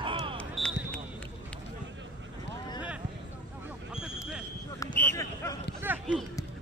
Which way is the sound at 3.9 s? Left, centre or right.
Centre.